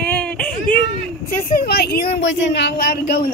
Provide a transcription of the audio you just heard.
This is why Elin wasn't not allowed to go in.